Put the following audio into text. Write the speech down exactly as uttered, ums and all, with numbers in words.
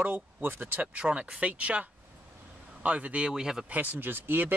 With the Tiptronic feature. Over there we have a passenger's airbag.